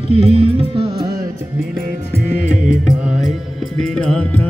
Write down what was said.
কি বাজ এনেছে হায় বিনা।